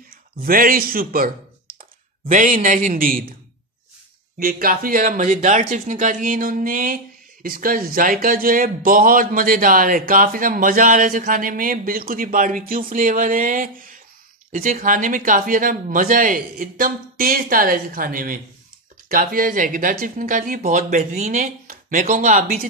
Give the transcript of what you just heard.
Very super, very nice indeed. ये काफ़ी ज़्यादा मज़ेदार चिप्स निकाली है इन्होंने। इसका जायका जो है बहुत मज़ेदार है, काफ़ी ज़्यादा मज़ा आ रहा है इसे खाने में। बिल्कुल ही बारबेक्यू फ्लेवर है, इसे खाने में काफ़ी ज़्यादा मज़ा है, एकदम टेस्ट आ रहा है इसे खाने में। काफ़ी ज़्यादा जायकेदार चिप्स निकाली है, बहुत बेहतरीन है। मैं कहूँगा आप भी इसे।